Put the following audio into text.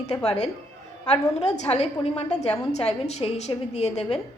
নিতে পারেন। আর বন্ধুরা, ঝালের পরিমাণটা যেমন চাইবেন সেই হিসেবে দিয়ে দেবেন।